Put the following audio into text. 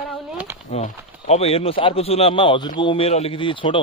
अब हेर्नुहोस्, अर्को चुनावमा हजुरको उमेर अलिकति छोटो।